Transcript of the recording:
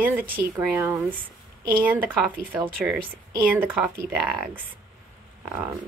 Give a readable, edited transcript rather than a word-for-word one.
And the tea grounds and the coffee filters and the coffee bags.